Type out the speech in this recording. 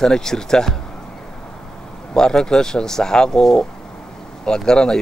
Sano jirta baa rag reer Sheekh Isxaaq oo la garanayo.